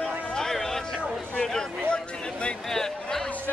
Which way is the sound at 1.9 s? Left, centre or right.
Left.